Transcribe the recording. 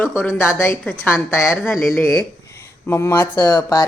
करून दादा इथं छान तयार झालेले आहे. मम्माचं पार.